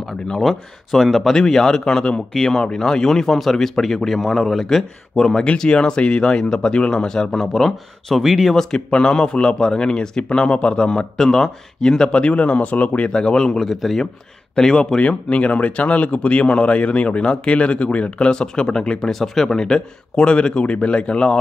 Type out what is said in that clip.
அப்படின்னாலும், ஸோ இந்த பதிவு யாருக்கானது முக்கியமாக அப்படின்னா, யூனிஃபார்ம் சர்வீஸ் படிக்கக்கூடிய மாணவர்களுக்கு ஒரு மகிழ்ச்சியான செய்தி தான் இந்த பதிவில் நம்ம ஷேர் பண்ண போகிறோம். ஸோ வீடியோவை ஸ்கிப் பண்ணாமல் ஃபுல்லாக பாருங்கள். நீங்கள் ஸ்கிப் பண்ணாமல் பார்த்தா மட்டும்தான் இந்த பதிவில் நம்ம சொல்லக்கூடிய தகவல் உங்களுக்கு தெரியும், தெளிவாக புரியும். நீங்கள் நம்முடைய சேனலுக்கு புதிய மாணவராக இருந்தீங்க அப்படின்னா கீழே இருக்கக்கூடிய red colour subscribe button click பண்ணி சப்ஸ்கிரைப் பண்ணிவிட்டு கூடவே இருக்கக்கூடிய பெல் ஐக்கனில்.